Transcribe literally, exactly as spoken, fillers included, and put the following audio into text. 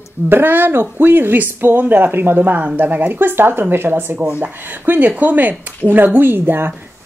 Brano qui risponde alla prima domanda, magari quest'altro invece alla seconda. Quindi è come una guida.